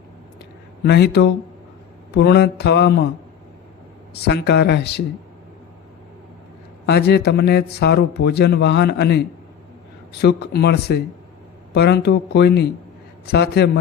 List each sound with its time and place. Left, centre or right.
0.9 s speech: left
4.1 s speech: left
6.8 s speech: left